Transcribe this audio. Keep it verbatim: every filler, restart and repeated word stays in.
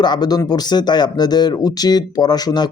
আবেদন পড়ছে, তাই আপনাদের উচিত পড়াশোনা।